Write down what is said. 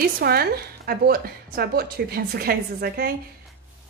This one, I bought two pencil cases, okay?